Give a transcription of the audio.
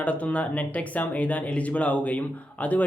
നടത്തുന്ന net exam എഴുതാൻ eligible ആവുകയും അതുവഴി.